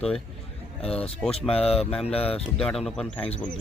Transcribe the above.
Sports मॅमला, सुखदा मॅडमला पण thanks बोलतो.